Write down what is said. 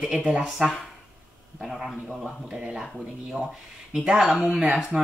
Etelässä, tai no rannikolla, mutta etelää kuitenkin joo. Niin täällä mun mielestä.